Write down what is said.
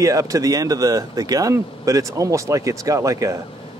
Up to the end of the gun, but it's almost like it's got like a